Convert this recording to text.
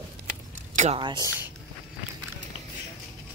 Gosh.